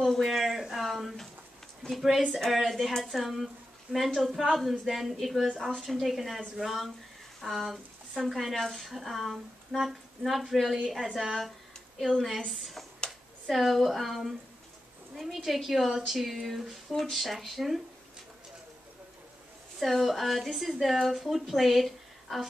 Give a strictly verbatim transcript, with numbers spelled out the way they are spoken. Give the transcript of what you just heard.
Were um, depressed or they had some mental problems, then it was often taken as wrong, um, some kind of um, not not really as a illness. So um, let me take you all to food section. So uh, this is the food plate of.